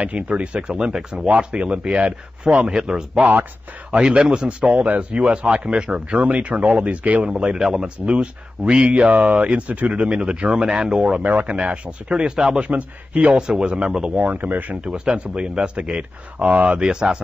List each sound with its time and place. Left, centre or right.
0.3 s a man's voice: right
4.7 s a man's voice: right
6.5 s speech: centre
6.8 s a man's voice: right; by 7.9 s centre
8.1 s a man's voice: right
11.2 s a man's voice: right
13.3 s speech: centre
14.3 s speech: right
14.9 s a man's voice: right
16.9 s speech: centre